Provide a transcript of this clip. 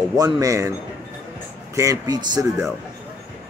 One man can't beat Citadel.